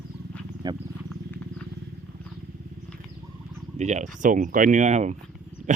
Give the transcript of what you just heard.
ครับ เดี๋ยวจะส่งก้อยเนื้อครับผม